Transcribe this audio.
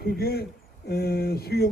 그게 수용.